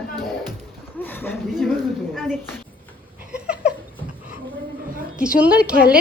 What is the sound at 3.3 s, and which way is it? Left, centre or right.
Dog, centre.